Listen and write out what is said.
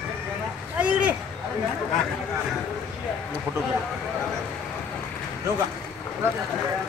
इकडे. फोटो. येऊ का?